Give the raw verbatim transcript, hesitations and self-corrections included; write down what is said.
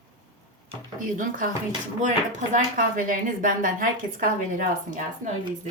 Bir yudum kahve için. Bu arada pazar kahveleriniz benden. Herkes kahveleri alsın gelsin. Öyle izlesin.